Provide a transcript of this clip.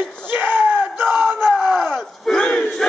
Idźcie do nas!